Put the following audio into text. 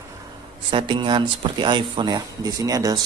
settingan seperti iPhone ya. Di sini ada.